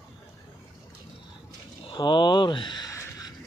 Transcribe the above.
और।